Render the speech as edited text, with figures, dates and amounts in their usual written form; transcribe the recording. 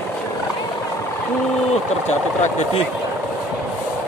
Terjadi tragedi.